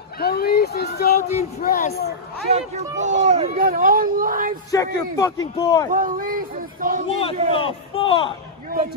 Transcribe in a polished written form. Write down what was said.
Police assaulting press. Check your boy. You've got on live Check your fucking boy. Police assaulting What the fuck?